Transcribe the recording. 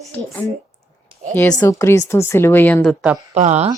యేసుక్రీస్తు సిలువయందు తప్ప.